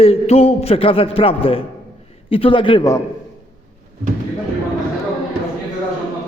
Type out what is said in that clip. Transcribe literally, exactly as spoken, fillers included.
Tu przekazać prawdę. I tu nagrywam. Nie będzie pan nagrywał, ponieważ nie wyrażam na to.